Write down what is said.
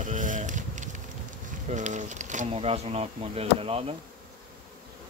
Care promovează un alt model de ladă.